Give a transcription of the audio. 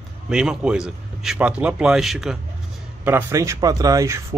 Mesma coisa, espátula plástica, para frente e para trás.